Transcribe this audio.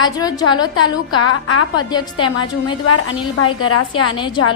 આજરોજ ઝાલોદ તાલુકા આપ અધ્યક્ષ તેમજ ઉમેદવાર અનિલભાઈ ગરાસિયા અને ઝાલોદ.